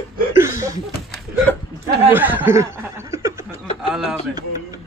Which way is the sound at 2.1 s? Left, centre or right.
Centre.